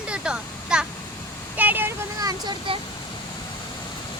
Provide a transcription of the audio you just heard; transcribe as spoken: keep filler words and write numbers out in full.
കേട്ടോ. ദാ ഡാഡി അവർക്കൊന്ന് കാണിച്ചു കൊടുത്തേ.